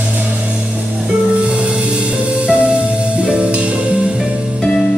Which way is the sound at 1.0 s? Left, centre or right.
Right.